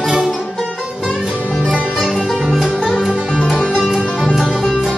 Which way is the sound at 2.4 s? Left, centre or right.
Centre.